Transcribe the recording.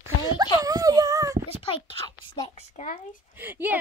Play cats next. Let's play cats next, guys. Yeah.